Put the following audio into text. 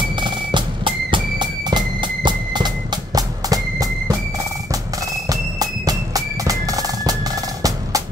(no speech)